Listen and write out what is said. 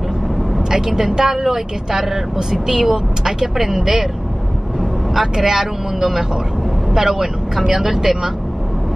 Hay que intentarlo, hay que estar positivo, hay que aprender a crear un mundo mejor. Pero bueno, cambiando el tema.